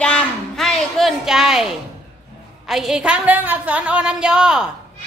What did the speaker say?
จำให้ขึ้นใจ อีกครั้งหนึ่งอักษรโอนำยอ